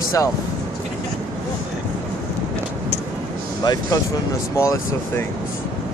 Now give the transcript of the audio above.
Yourself. Life comes from the smallest of things.